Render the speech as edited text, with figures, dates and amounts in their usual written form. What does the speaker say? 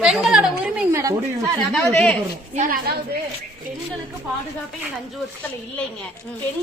பெண்களோட உரிமைங்க madam. Sir, அதாவது பெண்களுக்கு பாதுகாப்பே இந்த 5 வருஷத்துல இல்லைங்க.